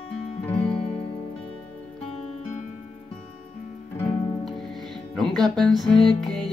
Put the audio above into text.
Nunca pensé que